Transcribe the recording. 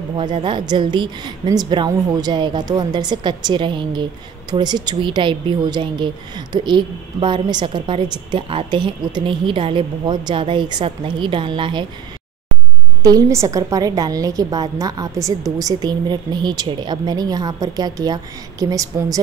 बहुत ज़्यादा जल्दी मीन्स ब्राउन हो जाएगा, तो अंदर से कच्चे रहेंगे, थोड़े से चुई टाइप भी हो जाएंगे। तो एक बार में शक्करपारे जितने आते हैं उतने ही डालें, बहुत ज़्यादा एक साथ नहीं डालना है। तेल में शक्करपारे डालने के बाद ना आप इसे 2 से 3 मिनट नहीं छेड़े। अब मैंने यहाँ पर क्या किया कि मैं स्पून से